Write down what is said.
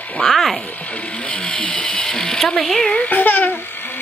Why? Watch out my hair.